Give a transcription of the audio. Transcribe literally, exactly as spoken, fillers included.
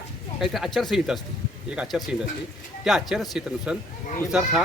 काहीतरी आचारसंहिता असते, एक आचारसंहिता असते. त्या आचारसंहितेनुसार नुसार हा.